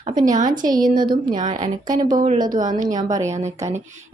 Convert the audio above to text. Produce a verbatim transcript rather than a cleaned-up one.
അപ്പം ഞാൻ ചെയ്യുന്നതും ഞാൻ എനിക്കനുഭവം ഉള്ളതുമാണ് ഞാൻ പറയാൻ നിൽക്കാൻ.